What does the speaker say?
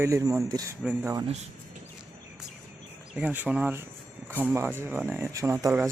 মন্দির বৃন্দাবনের। এখানে সোনার খাম্বা আছে, মানে সোনার তাল গাছ।